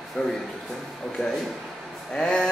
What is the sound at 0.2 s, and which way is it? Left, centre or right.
Speech, centre.